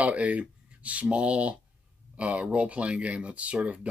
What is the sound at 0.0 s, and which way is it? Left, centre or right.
Speech, right.